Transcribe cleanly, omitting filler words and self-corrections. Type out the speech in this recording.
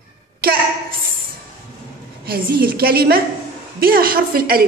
كأس، هذه الكلمة بها حرف الألف.